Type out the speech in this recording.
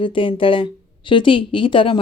ಇರುತ್ತೆ ಅಂತಾಳೆ. ಶ್ರುತಿ ಈ ಥರ.